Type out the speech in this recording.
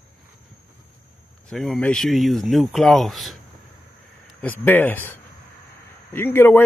So you want to make sure you use new cloths. It's best. You can get away.